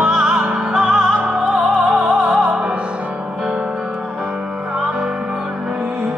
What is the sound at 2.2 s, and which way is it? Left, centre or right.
Opera, centre.